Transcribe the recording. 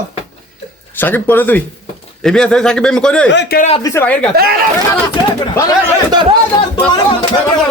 সাকিব করে তুই এমনি আছে, সাকিব এমনি করে। এই কেরা হাত দিছে ভাইয়ের কাছে?